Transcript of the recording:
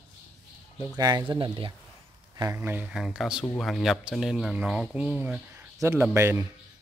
Lớp gai rất là đẹp. Hàng này hàng cao su, hàng nhập cho nên là nó cũng rất là bền.